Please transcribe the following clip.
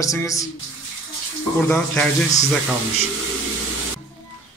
Burada tercih size kalmış.